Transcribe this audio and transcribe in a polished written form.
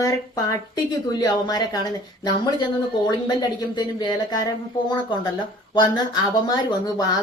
പട്ടിക്ക് തുല്യം അവന്മാരെ കാണുന്നത്. നമ്മൾ ചെന്നൊന്ന് കോളിംഗ് ബെൽ അടിക്കുമ്പോഴത്തേനും വേലക്കാരൻ ഫോണൊക്കെ ഉണ്ടല്ലോ, വന്ന് അവന്മാർ വന്ന്.